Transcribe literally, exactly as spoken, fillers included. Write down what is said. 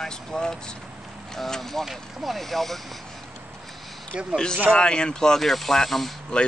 Nice plugs. Um, Come on in, come on in, Delbert. Give them a This is a high-end plug here, platinum laser.